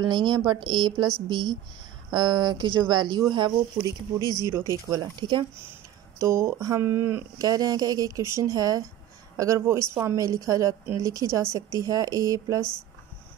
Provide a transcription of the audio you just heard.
नहीं है, but A plus B की जो वैल्यू है वो पूरी की पूरी ज़ीरो के इक्वल है, ठीक है। तो हम कह रहे हैं कि एक इक्वेशन है, अगर वो इस फॉर्म में लिखी जा सकती है ए प्लस।